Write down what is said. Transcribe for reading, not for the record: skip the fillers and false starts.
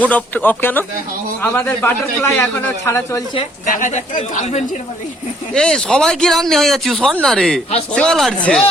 Mood of কেন? আমাদের butterfly এখনো ছাড়া চলছে, দেখা যাচ্ছে। এই সবাই কি রান্না হয়ে যাচ্ছে, সর না রে, সেও লাগছে।